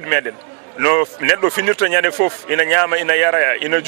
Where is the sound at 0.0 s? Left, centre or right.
Right.